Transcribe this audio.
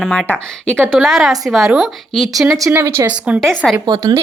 అనమాట. ఇక తులారాశి వారు ఈ చిన్న చిన్నవి చేసుకుంటే సరిపోతుంది.